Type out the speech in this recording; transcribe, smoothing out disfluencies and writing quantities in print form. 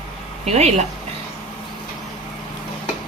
ఇగో ఇలా.